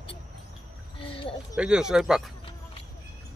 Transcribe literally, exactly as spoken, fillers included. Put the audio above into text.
Take this, right back.